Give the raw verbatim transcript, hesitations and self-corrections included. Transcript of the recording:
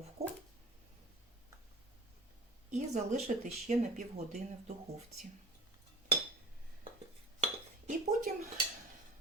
І залишити ще на півгодини в духовці. І потім.